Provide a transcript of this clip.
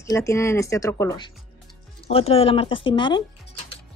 Aquí la tienen en este otro color. Otra de la marca Steve Madden.